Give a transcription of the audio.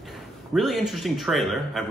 Really interesting trailer.